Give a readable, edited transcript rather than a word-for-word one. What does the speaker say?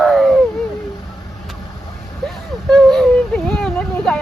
พี่ไม่มีใคร